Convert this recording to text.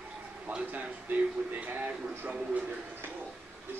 A lot of times what they had were trouble with their control. This